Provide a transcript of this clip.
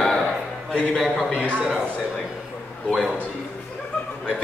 Piggyback off what you said, I would say like loyalty. I